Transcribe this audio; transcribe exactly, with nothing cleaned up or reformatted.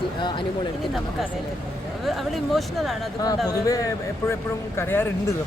അനുമോൾ ഇനി നമുക്കറിയത്തില്ല. അവ- അവൾ ഇമോഷണൽ ആണ്. ആ അതുകൊണ്ട് പൊതുവേ എപ്പോഴും എപ്പോഴും കരയാറുണ്ട്.